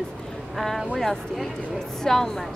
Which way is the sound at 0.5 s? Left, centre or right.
Centre.